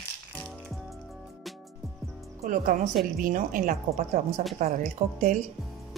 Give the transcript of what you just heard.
Colocamos el vino en la copa que vamos a preparar el cóctel.